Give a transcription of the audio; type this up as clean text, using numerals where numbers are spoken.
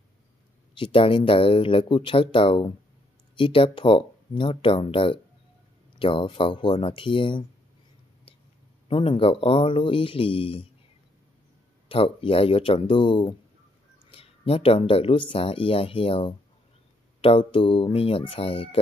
Chỉ ta lên đỡ lấy cú cháu tàu ít đáp họ nhó tròn đợi cho pháo hoa nó thia. Nó nâng gạo o lú ý lì thậu giả yếu tròn đu nhó tròn đợi lú xá ia hiều trâu tù mi nhuận xài.